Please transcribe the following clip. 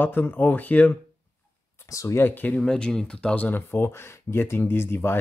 Button over here. So yeah, can you imagine in 2004 getting this device?